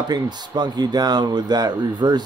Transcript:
Spunky down with that reverse